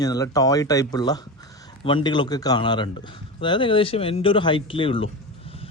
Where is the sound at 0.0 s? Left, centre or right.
Centre.